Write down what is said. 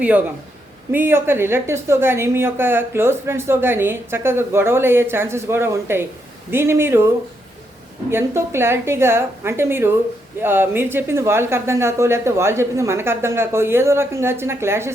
యోగం. మీ యొక్క రిలేటివ్స్తో కానీ మీ యొక్క క్లోజ్ ఫ్రెండ్స్తో కానీ చక్కగా గొడవలు అయ్యే ఛాన్సెస్ కూడా ఉంటాయి. దీన్ని మీరు ఎంతో క్లారిటీగా, అంటే మీరు చెప్పింది వాళ్ళకి అర్థం కాకో లేకపోతే వాళ్ళు చెప్పింది మనకు అర్థం కాకో ఏదో రకంగా చిన్న క్లాషెస్.